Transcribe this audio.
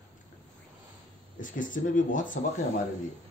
इस किस्से में भी बहुत सबक है हमारे लिए।